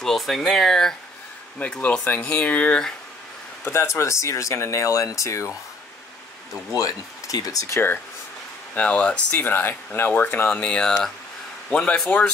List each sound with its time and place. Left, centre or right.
0.0 s speech: centre
1.6 s speech: centre
3.6 s speech: left
7.2 s speech: left
8.7 s speech: centre
9.4 s speech: left
10.5 s speech: centre